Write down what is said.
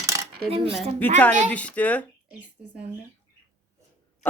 Dedim mi? Demiştim. Bir tane düştü. Este sende.